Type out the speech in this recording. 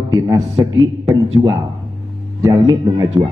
Tina segi penjual, jalmi nu ngajual.